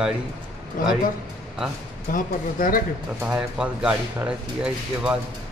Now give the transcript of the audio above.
गाड़ी। कहाँ पर? हाँ? कहाँ पर? रतहरा के? रतहरा के पास गाड़ी खड़ा किया। इसके बाद।